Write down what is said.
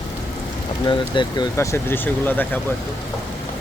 আপনাদেরকে ওই পাশের দৃশ্যগুলো দেখাবো একটু।